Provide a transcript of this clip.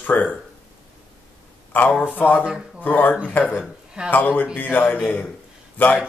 Prayer. Our Father, who art in heaven, hallowed be thy name. Thy